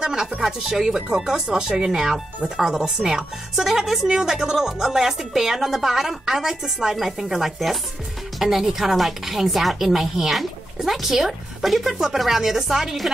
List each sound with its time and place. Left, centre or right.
0.0 s a woman's voice: centre